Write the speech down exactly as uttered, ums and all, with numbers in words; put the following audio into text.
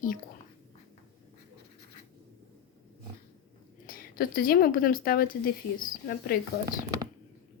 Іку. То тоді ми будемо ставити дефіс. Наприклад.